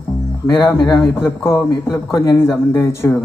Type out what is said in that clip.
Mera mera me·plipko, me·plipko niani ja·mande chu.